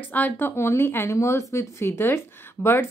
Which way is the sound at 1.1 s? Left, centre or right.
Left.